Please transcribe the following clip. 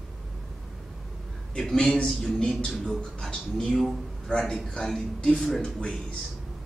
It means you need to look at new, radically different ways.